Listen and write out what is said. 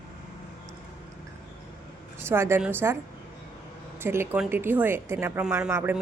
સ્વાદ અનુસાર જેટલી ક્વોન્ટિટી હોય તેના પ્રમાણમાં આપણે.